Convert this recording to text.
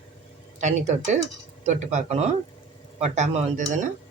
தண்ணி தொட்டு தொட்டு பார்க்கணும். ஒட்டாமல் வந்ததுன்னா.